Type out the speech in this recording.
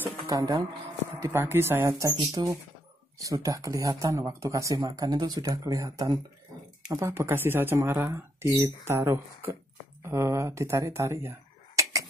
Ke kandang. Tadi pagi saya cek itu sudah kelihatan, waktu kasih makan itu sudah kelihatan apa bekas sisa cemara ditaruh ke, ditarik-tarik ya.